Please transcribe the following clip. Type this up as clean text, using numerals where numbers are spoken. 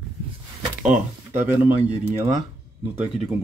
Ó, tá vendo a mangueirinha lá no tanque de combustível?